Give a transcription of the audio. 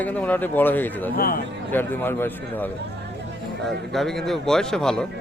কিন্তু মোটামুটি বড় হয়ে গেছে দাদা, 1.5-2 মাস বয়স কিন্তু হবে। আর গাভী কিন্তু বয়সে ভালো।